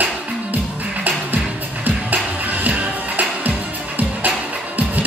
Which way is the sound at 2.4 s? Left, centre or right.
Right.